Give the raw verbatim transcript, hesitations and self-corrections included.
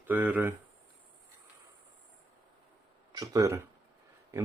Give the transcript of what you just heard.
чотири, чотири. І